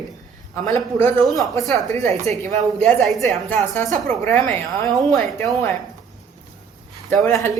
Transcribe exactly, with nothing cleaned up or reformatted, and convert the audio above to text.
आम्हाला पुढं जाऊन वापस रात्री जायचं आहे किंवा उद्या जायचं आहे, आमचा असा असा प्रोग्रॅम आहे, अहू आहे तेहू आहे. त्यामुळे हल्ली.